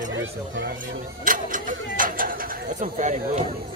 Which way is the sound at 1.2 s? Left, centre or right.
Right.